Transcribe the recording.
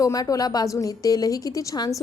टोमॅटोला बाजूनी तेलही किती छान.